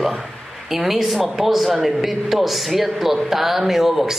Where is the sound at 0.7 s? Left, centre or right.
Centre.